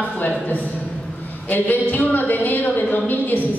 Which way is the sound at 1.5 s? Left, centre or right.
Left.